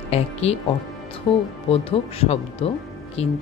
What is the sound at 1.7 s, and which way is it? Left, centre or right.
Speech, left.